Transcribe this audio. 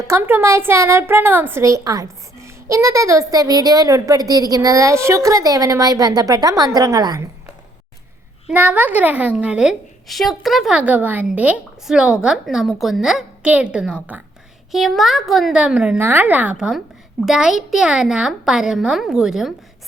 Welcome to my channel Pranavam Sree Arts. ഇന്നത്തെ ദിവസത്തെ വീഡിയോയിൽ ഉൾപ്പെടുത്തിയിരിക്കുന്നത് ശുക്രദേവനുമായി ബന്ധപ്പെട്ട മന്ത്രങ്ങളാണ്. നവഗ്രഹങ്ങളിൽ ശുക്രഭഗവാന്റെ ശ്ലോകം നമുക്കൊന്ന് കേട്ടു നോക്കാം. ഹിമാകുന്ദ മൃണാലാഭം ദൈത്യാനാം പരമം ഗുരും.